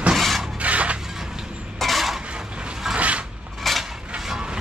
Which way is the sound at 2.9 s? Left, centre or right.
Right.